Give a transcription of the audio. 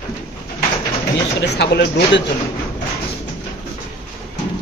বিশেষ করে ছাগলের গ্রোথের জন্য।